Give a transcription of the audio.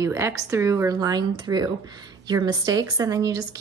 You X through or line through your mistakes, and then you just